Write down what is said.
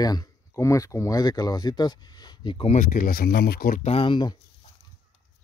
Vean cómo es como hay de calabacitas y cómo es que las andamos cortando.